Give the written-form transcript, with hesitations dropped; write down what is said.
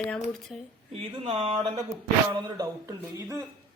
ഞാൻ പിടിച്ചത്. ഇത് നാടന്റെ കുട്ടിയാണോന്നൊരു ഡൗട്ട് ഉണ്ട്. ഇത്.